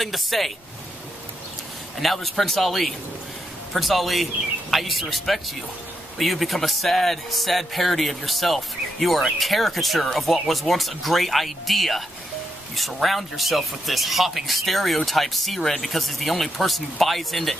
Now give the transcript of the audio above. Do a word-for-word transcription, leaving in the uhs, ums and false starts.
To say. And now there's Prince Ali. Prince Ali, I used to respect you, but you've become a sad, sad parody of yourself. You are a caricature of what was once a great idea. You surround yourself with this hopping stereotype C-Red because he's the only person who buys into